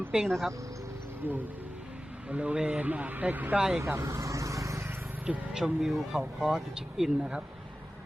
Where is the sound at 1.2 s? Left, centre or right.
Right.